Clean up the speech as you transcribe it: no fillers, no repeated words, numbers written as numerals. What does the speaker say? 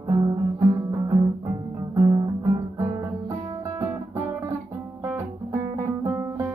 (no speech)